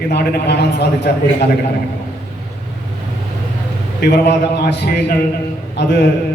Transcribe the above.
ഈ നാടിന് കാണാൻ സാധിച്ച ഒരു കാലഘട്ടമാണ്. തീവ്രവാദ ആശയങ്ങൾ അത്.